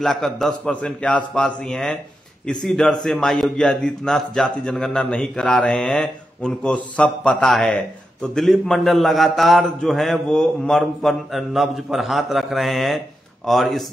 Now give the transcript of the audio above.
मिलाकर 10% के आसपास ही हैं। इसी डर से माई योगी आदित्यनाथ जाति जनगणना नहीं करा रहे हैं, उनको सब पता है। तो दिलीप मंडल लगातार जो है वो मर्म पर, नब्ज पर हाथ रख रहे हैं और इस।